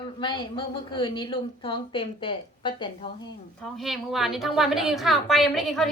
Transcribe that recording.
ไม่เมื่อคืนนี้ลุงท้องเต็มแต่ป้าแตนท้องแห้ง ท้องแห้งเมื่อวานนี้ทั้งวันไม่ได้กินข้าวไปไม่ได้กินข้าว